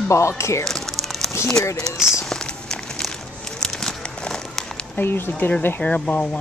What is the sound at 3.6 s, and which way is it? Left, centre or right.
Run, centre.